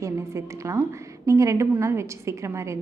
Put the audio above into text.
எண்ணெய் சேர்த்துக்கலாம். நீங்கள் 2-3 நாள் வச்சு சீக்கிர மாதிரி.